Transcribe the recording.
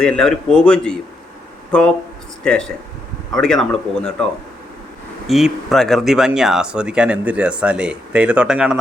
എല്ലാവരും പോവുകയും ചെയ്യും. ടോപ്പ് സ്റ്റേഷൻ അവിടേക്കാണ് നമ്മൾ പോകുന്നത് കേട്ടോ. ഈ പ്രകൃതി ഭംഗി ആസ്വദിക്കാൻ എന്ത് രസമല്ലേ. തേയിലത്തോട്ടം കാണാൻ.